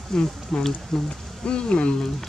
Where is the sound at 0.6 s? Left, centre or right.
Centre.